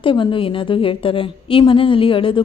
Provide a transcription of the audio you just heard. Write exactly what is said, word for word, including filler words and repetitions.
ಮತ್ತೆ ಬಂದು ಏನಾದರೂ ಹೇಳ್ತಾರೆ, ಈ ಮನೆಯಲ್ಲಿ ಅಳೋದು.